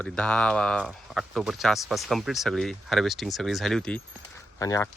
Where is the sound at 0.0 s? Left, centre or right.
Centre.